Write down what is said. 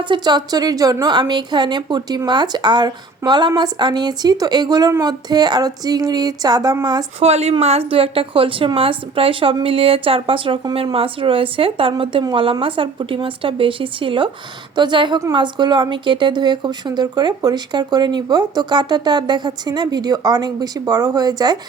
মাছের চচ্চড়ির জন্য আমি এখানে পুঁটি মাছ আর মলা মাছ আনিয়েছি। তো এগুলোর মধ্যে আরও চিংড়ি, চাঁদা মাছ, ফলি মাছ, দু একটা খলসে মাছ, প্রায় সব মিলিয়ে 4-5 রকমের মাছ রয়েছে। তার মধ্যে মলা মাছ আর পুঁটি মাছটা বেশি ছিল। তো যাই হোক, মাছগুলো আমি কেটে ধুয়ে খুব সুন্দর করে পরিষ্কার করে নিব। তো কাটাটা আর দেখাচ্ছি না, ভিডিও অনেক বেশি বড় হয়ে যায়।